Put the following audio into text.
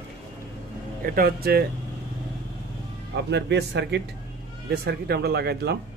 এটা হচ্ছে আপনার base circuit, base circuit আমরা লাগাই দিলাম।